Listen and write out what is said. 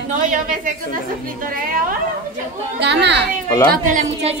No, yo pensé que una suscriptora era ahora. Gama, Hola. Que la muchacha.